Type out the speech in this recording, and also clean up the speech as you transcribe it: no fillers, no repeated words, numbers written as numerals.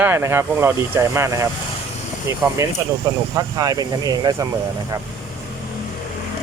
ได้นะครับ พวกเราดีใจมากนะครับ มีคอมเมนต์สนุกสนุกๆทักทายเป็นกันเองได้เสมอนะครับ